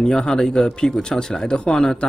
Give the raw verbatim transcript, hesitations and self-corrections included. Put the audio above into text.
你要它的一个屁股翘起来的话呢，当